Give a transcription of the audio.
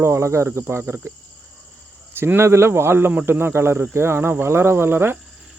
அழகாக இருக்குது பார்க்குறக்கு. சின்னதில் வாலில் மட்டும்தான் கலர் இருக்குது. ஆனால் வளர வளர.